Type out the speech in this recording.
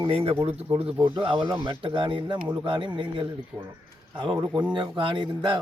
நீங்கள் கொடுத்து கொடுத்து போட்டு அவெல்லாம் மெட்ட காணி இருந்தால் முழு காணியும் நீங்கள் எடுக்கணும். அவள் ஒரு கொஞ்சம் காணி இருந்தால்.